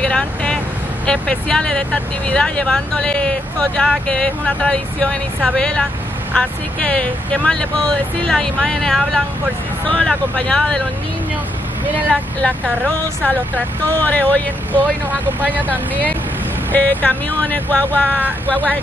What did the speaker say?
Integrantes especiales de esta actividad, llevándole esto ya que es una tradición en Isabela. Así que, ¿qué más le puedo decir? Las imágenes hablan por sí solas, acompañadas de los niños. Miren las carrozas, los tractores. Hoy nos acompaña también camiones, guaguas.